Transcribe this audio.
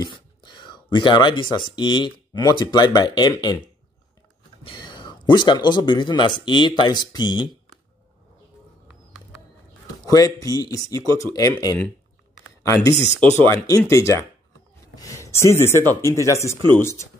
We can write this as A multiplied by mn, which can also be written as A times P, where P is equal to mn, and this is also an integer. Since the set of integers is closed,